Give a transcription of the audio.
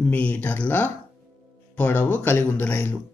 మీటర్ల పొడవు కలిగి ఉంది రైలు.